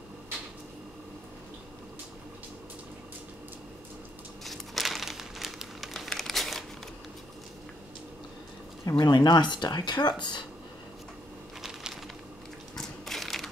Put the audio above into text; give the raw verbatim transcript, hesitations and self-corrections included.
And really nice die cuts.